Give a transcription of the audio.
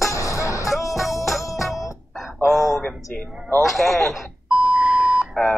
오, 김치. 오케이.